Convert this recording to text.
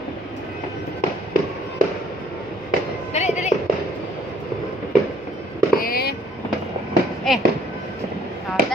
Dali, dali. Okay. Eh.